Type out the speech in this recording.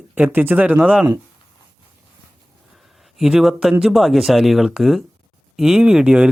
എത്തിച്ചു തരുന്നതാണ്. 25 ഭാഗ്യശാലികൾക്ക് ഈ വീഡിയോയിൽ.